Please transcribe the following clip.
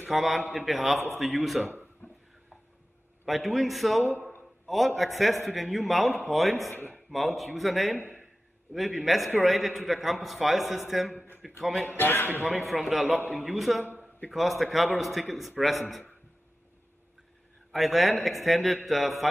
Command in behalf of the user. By doing so, all access to the new mount points, mount username, will be masqueraded to the campus file system as becoming from the logged-in user because the Kerberos ticket is present. I then extended the file